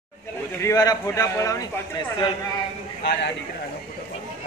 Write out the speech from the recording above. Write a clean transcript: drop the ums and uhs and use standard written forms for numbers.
કોથળી વાળા ફોટા પડાવની સ્પેશિયલ. આ દીકરાનો ફોટો.